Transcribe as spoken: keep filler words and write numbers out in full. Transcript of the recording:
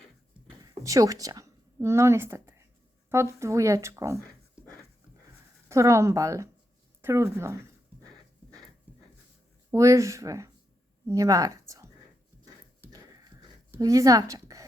Ciuchcia. No niestety. Pod dwójeczką. Trąbal. Trudno. Łyżwy. Nie bardzo. Lizaczek.